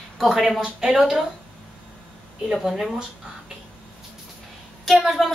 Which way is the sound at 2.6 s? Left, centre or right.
Centre.